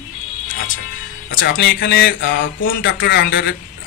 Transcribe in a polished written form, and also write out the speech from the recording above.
আচ্ছা আচ্ছা, আপনি এখানে কোন ডাক্তারের আন্ডার?